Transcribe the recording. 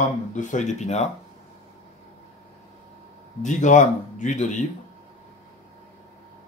De feuilles d'épinards, 10 g d'huile d'olive.